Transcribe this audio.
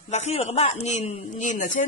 Và khi mà các bạn nhìn ở trên.